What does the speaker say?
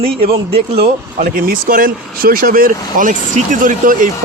এবং দেখলেও অনেকে মিস করেন। শৈশবের অনেক স্মৃতি জড়িত এই।